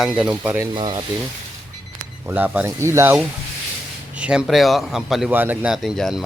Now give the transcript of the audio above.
Ganun pa rin mga katim. Wala pa rin ilaw. Siyempre, oh, ang paliwanag natin dyan.